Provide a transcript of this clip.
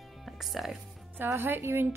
Like so. So I hope you